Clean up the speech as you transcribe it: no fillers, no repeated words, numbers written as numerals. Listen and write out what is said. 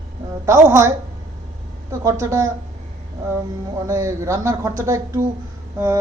তাও হয়। তো খরচাটা মানে রান্নার খরচাটা একটু।